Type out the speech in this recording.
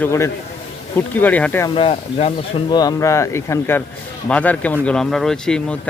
পঞ্চগড়ের ফুটকিবাড়ি হাটে আমরা জানবো, শুনবো আমরা এখানকার বাজার কেমন গেল। আমরা রয়েছি এই মুহূর্তে।